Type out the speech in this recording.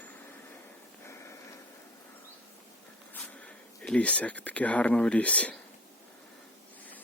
Ліс, як таке гарно в лісі.